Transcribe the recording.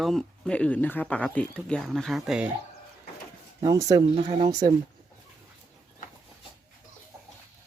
ก็ไม่อืดนะคะ ปกติทุกอย่างนะคะ แต่ น้องซึมนะคะ น้องซึม